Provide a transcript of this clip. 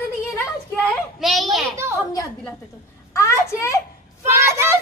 नहीं है ना आज क्या है? नहीं है। तो हम याद दिलाते तो आज है फादर्स।